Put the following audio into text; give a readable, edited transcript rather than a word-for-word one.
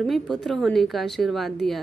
पुत्र होने का आशीर्वाद दिया।